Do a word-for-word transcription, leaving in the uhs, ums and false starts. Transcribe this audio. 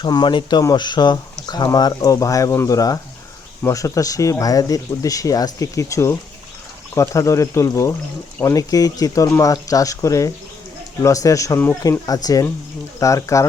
সম্মানিত মৎস্য খামার ও ভাই বন্ধুরা, মৎস্যচাষী ভাইয়াদের উদ্দেশ্যে আজকে কিছু কথা ধরে তুলব। অনেকেই চিতল মাছ চাষ করে লসের সম্মুখীন আছেন, তার কারণ।